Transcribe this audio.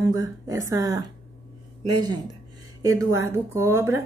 Essa legenda. Eduardo Kobra.